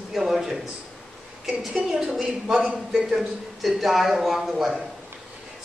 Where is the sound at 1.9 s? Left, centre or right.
Centre.